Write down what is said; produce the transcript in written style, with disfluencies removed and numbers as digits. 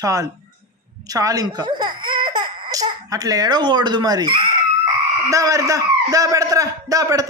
చాలు చాలు, ఇంకా అట్లా ఏడవకూడదు మరి. దా మరి, దా దా పెడతారా, దా పెడతా.